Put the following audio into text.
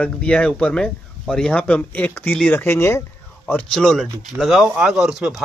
रख दिया है ऊपर में, और यहाँ पे हम एक तीली रखेंगे और चलो लड्डू लगाओ आग और उसमें।